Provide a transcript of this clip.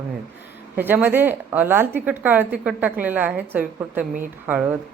ह्याच्यामध्ये लाल तिखट, काळं तिखट टाकलेलं आहे, चवीपुरतं मीठ, हळद.